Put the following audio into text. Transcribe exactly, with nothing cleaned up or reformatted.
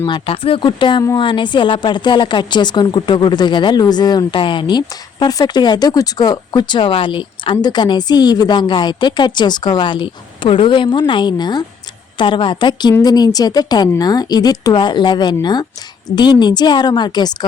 అనమాట. కుట్టాము అనేసి ఎలా పడితే అలా కట్ చేసుకొని కుట్టకూడదు కదా, లూజ్ ఉంటాయని. పర్ఫెక్ట్గా అయితే కుచ్చుకో కూర్చోవాలి. అందుకనేసి ఈ విధంగా అయితే కట్ చేసుకోవాలి. పొడవేమో నైన్, తర్వాత కింది నుంచి అయితే టెన్, ఇది ట్వెల్వ్, లెవెన్, దీని నుంచి యారో మార్క్ వేసుకోవాలి.